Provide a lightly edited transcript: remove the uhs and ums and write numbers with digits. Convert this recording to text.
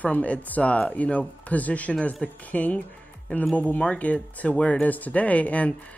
From its position as the king in the mobile market to where it is today. And